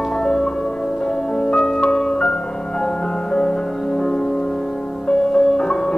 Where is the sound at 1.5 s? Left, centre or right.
Centre.